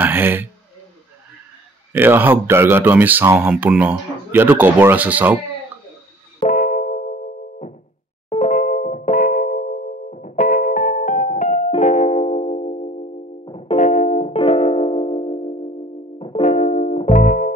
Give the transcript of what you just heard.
আহে। এই আহক, দৰগাহটো আমি চাওঁ সম্পূৰ্ণ। ইয়াতো কবৰ আছে, চাওক।